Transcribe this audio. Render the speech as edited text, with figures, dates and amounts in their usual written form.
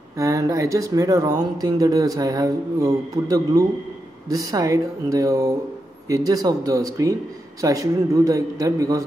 And I just made a wrong thing, that is I have put the glue this side on the edges of the screen. So I shouldn't do like that, because